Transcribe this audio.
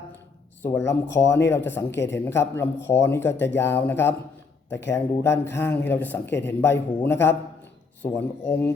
ส่วนลำคอนี่เราจะสังเกตเห็นนะครับลำคอนี้ก็จะยาวนะครับ แต่แคงดูด้านข้างนี่เราจะสังเกตเห็นใบหูนะครับ ส่วนองค์